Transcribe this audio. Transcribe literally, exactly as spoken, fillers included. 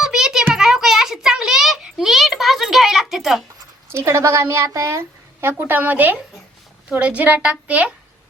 बी येते बघा, हो काही अशी चांगली नीट भाजून घ्यावी लागते. तर इकडे बघा, मी आता ह्या कुटामध्ये थोडं जिरा टाकते.